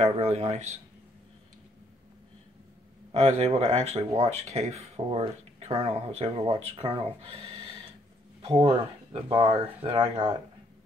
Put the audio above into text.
Out really nice. I was able to actually watch K4 Kernel. I was able to watch Kernel pour the bar that I got.